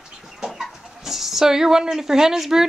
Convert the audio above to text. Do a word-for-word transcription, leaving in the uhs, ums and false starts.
So you're wondering if your hen is brooding?